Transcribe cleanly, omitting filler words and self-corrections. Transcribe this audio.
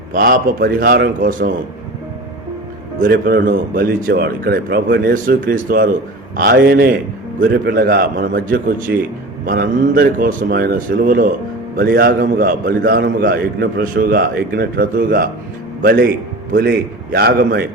పాప పరిహారం కోసం గొర్రెపిల్లను బలిచ్చేవాడు. ఇక్కడ ప్రభు అయిన యేసుక్రీస్తు వారు ఆయనే గొర్రెపిల్లగా మన మధ్యకు వచ్చి మనందరి కోసం ఆయన సిలువలో బలియాగముగా, బలిదానముగా, యజ్ఞ పశువుగా, యజ్ఞ క్రతువుగా, బలి పులి యాగమై.